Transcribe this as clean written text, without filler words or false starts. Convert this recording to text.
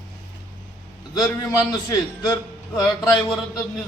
जर विमा नसेल तर ड्रायव्हर.